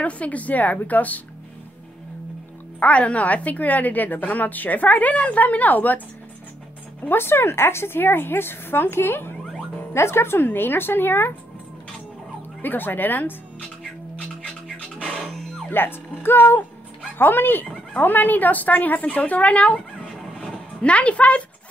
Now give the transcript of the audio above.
Don't think it's there because I don't know. I think we already did it, but I'm not sure. If I didn't, let me know. But was there an exit here? Here's Funky. Let's grab some Naners in here. Because I didn't. Let's go. How many does Tiny have in total right now? 95?